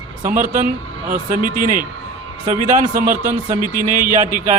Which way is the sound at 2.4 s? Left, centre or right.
Right.